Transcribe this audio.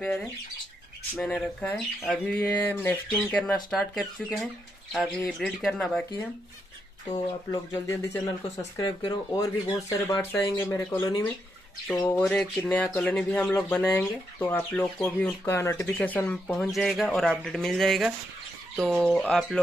Pair है मैंने रखा है। अभी ये नेस्टिंग करना स्टार्ट कर चुके हैं, अभी ब्रीड करना बाकी है। तो आप लोग जल्दी जल्दी चैनल को सब्सक्राइब करो। और भी बहुत सारे बर्ड्स आएंगे मेरे कॉलोनी में, तो और एक नया कॉलोनी भी हम लोग बनाएंगे, तो आप लोग को भी उनका नोटिफिकेशन पहुंच जाएगा और अपडेट मिल जाएगा। तो आप लोग।